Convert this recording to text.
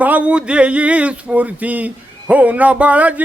भाऊ देई स्फूर्ती हो ना बाळाजी.